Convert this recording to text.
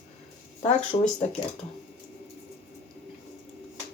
Так що ось таке то.